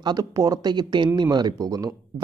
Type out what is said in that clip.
അത് പുറത്തേക്ക് തെന്നി മാറിപ്പോകുന്നു.